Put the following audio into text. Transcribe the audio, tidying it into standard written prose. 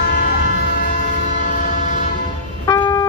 (no speech)